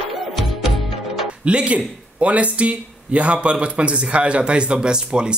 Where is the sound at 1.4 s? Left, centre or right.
Right.